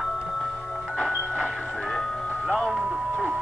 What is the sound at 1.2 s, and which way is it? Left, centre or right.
Music, right.